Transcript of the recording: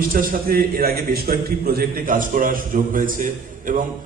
শর্মিষ্ঠার সাথে এর আগে বেশ কয়েকটি প্রজেক্টে কাজ করার সুযোগ হয়েছে এবং